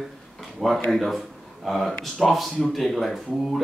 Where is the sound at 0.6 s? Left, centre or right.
Centre.